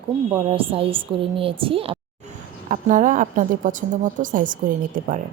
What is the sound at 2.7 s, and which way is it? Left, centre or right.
A woman's voice, right.